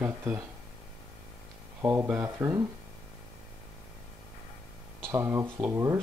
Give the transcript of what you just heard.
Got the hall bathroom, tile floors.